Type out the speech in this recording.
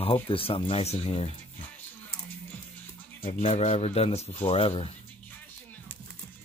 I hope there's something nice in here. I've never ever done this before, ever.